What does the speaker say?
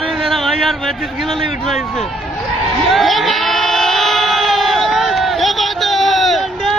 मेरा भाई यार 35 किलो नहीं उठ रहा इससे। ये बात है।